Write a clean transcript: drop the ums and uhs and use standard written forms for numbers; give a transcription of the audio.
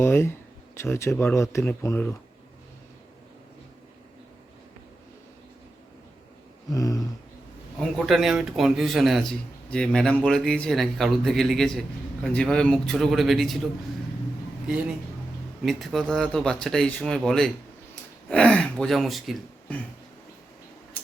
6 6 6 12 আর 3 15। অঙ্কটা নিয়ে আমি একটু কনফিউশনে আছি যে ম্যাডাম বলে দিয়েছে নাকি কারুর থেকে লিখেছে, কারণ যেভাবে মুখ ছোটো করে বেরিয়েছিল, কি জানি। মিথ্যে কথা তো বাচ্চাটা এই সময় বলে, বোঝা মুশকিল।